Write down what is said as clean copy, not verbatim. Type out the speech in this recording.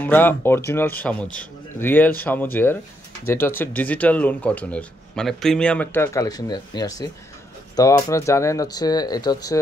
আমরা original শামুজ, real শামুজের, যেটা হচ্ছে ডিজিটাল লোন কটনের, মানে প্রিমিয়াম একটা কালেকশন নিয়ে আসছি। তো আপনারা জানেন হচ্ছে এটা হচ্ছে